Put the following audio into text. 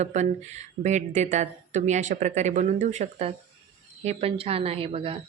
पण भेट देतात, तुम्ही अशा प्रकारे बनवून देऊ शकतात. हे पण छान आहे बघा.